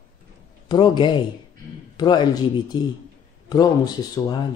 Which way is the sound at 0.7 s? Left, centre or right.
Centre.